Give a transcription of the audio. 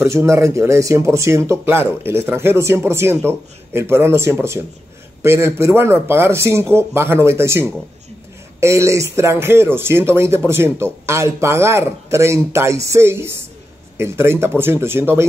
Ofrece una rentabilidad de 100%, claro, el extranjero 100%, el peruano 100%. Pero el peruano al pagar 5 baja 95. El extranjero 120%, al pagar 36, el 30% de 120.